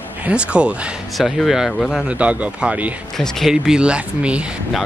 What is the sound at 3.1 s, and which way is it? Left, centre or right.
Speech, centre.